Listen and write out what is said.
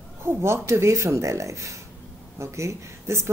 who walked away from their life. Okay, this